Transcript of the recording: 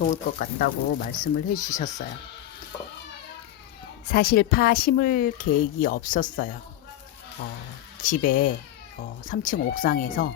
좋을 것 같다고 말씀을 해주셨어요. 사실 파 심을 계획이 없었어요. 집에 3층 옥상에서.